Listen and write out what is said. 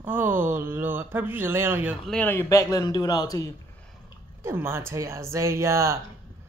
Oh Lord, Purple, you just laying on your back, let him do it all to you. Demonte Isaiah.